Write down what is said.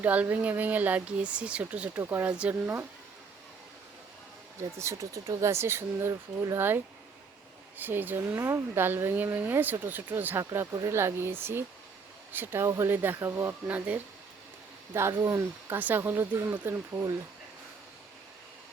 ডাল ভেঙে ভেঙে লাগিয়েছি ছোট ছোট করার জন্য, যাতে ছোট ছোট গাছে সুন্দর ফুল হয়, সেই জন্য ডাল ভেঙে ভেঙে ছোট ছোট ঝাঁকড়া করে লাগিয়েছি। সেটাও হলে দেখাবো আপনাদের। দারুণ কাঁচা হলুদের মতন ফুল।